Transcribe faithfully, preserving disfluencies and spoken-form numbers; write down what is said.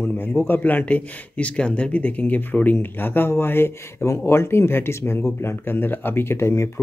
Mango का plant है, इसके अंदर भी देखेंगे फ्लोरिंग लगा हुआ है एवं all time varieties mango plant के अंदर अभी के टाइम में।